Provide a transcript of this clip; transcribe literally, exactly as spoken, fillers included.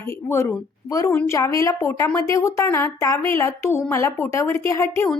वरुण. वरुण ज्या वेळेला पोटामध्ये होता ना, त्यावेळेला तू मला पोटावरती हात ठेवून.